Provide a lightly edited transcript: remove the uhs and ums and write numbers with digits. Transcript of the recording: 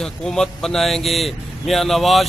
हुकूमत बनाएंगे। मियाँ नवाज।